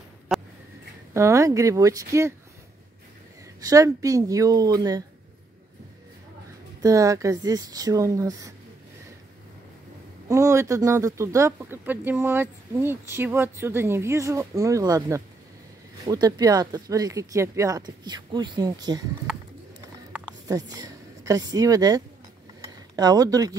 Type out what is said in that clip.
А, грибочки. Шампиньоны. Так, а здесь что у нас? Ну, это надо туда пока поднимать. Ничего отсюда не вижу. Ну и ладно. Вот опята. Смотри, какие опята. Какие вкусненькие. Кстати, красиво, да? А вот другие.